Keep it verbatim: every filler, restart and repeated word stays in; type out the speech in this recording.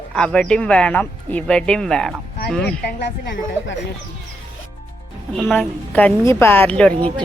അവിടെയും വേണം, ഇവിടെയും വേണം. എട്ടാം ക്ലാസ്സിലാണ് കേട്ടോ പറഞ്ഞു. നമ്മൾ കഞ്ഞി പാരൽ തുടങ്ങിയിട്ടുണ്ട്.